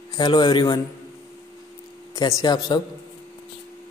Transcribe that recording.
Hello everyone, कैसे आप सब?